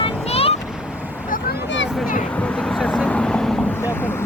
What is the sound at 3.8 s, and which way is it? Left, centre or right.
Speech, left.